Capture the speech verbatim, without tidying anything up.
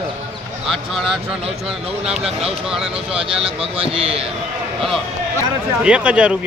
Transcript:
આઠસો, આઠસો, નવસો, નવ નામ લાખ, નવસો, સાડા નવસો, હજાર લાખ ભગવાનજી. હલો. એક હજાર રૂપિયા.